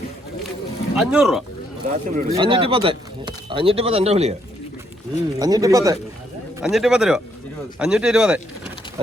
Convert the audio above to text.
500 രൂപ. 510, 510 എന്റെ വിളിയാ. 510, 510 രൂപ. 520.